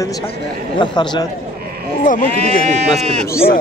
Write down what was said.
شحال الخرجات؟ والله ما نكذب عليك. ما تكذبش.